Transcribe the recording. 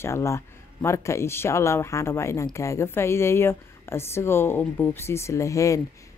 Allah. Marka insha Allah waxaan rabaa inaan kaaga faa-iideeyo isagoo un boobsiis lahayn.